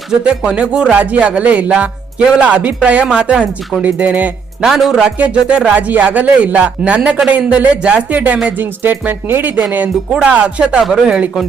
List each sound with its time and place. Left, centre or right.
0.3 s music: centre
3.8 s speech: centre
4.6 s speech: centre
5.1 s music: centre
8.4 s speech: right
9.7 s music: centre